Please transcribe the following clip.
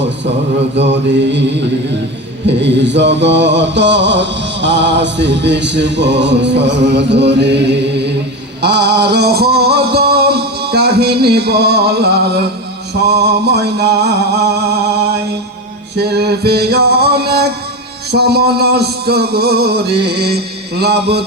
বছর ধরে, এই জগতত আছি 20 বছর ধরে। আর হদম কাহিনী বলার সময় নাই, শিল্পী অনেক সময় নষ্ট গরি লাভ।